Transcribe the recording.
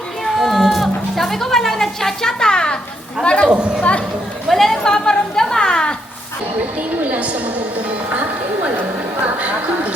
Sabi ko walang nagchat-chat ah. Wala nagpaparamdam ah. Birthday mula sa maganda mong ate, walang iba kundi.